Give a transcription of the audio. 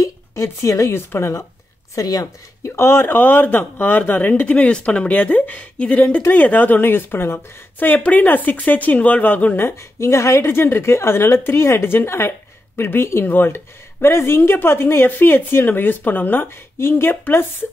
HCl use பண்ணலாம். சரியா? R தான் ரெண்டுத்தையுமே யூஸ் பண்ண முடியாது. இது ரெண்டுத்துல ஏதாவது ஒன்று யூஸ் பண்ணலாம். ஸோ எப்படி நான் 6H involve ஆகும்னு, இங்கே ஹைட்ரஜன் இருக்குது, அதனால 3 hydrogen will be involved. Whereas இங்கே பார்த்தீங்கன்னா FeHCl நம்ம யூஸ் பண்ணோம்னா இங்கே ப்ளஸ்